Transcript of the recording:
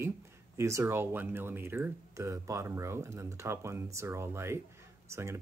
These are all 1 millimeter, the bottom row, and then the top ones are all light. So I'm going to